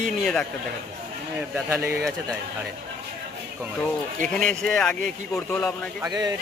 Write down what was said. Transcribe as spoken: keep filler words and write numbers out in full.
কি নিয়ে ডাক্তার দেখাতে? মানে ব্যথা লেগে গেছে তাই হাড়ে, কোমরে। তো এখানে এসে আগে কি করতে হলো আপনাকে? আগে।